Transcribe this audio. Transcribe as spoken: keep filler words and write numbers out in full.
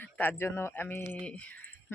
তার জন্য আমি।